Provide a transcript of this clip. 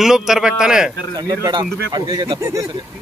ಹಣ್ಣು ತರ್ಬೇಕು ತಾನೆ?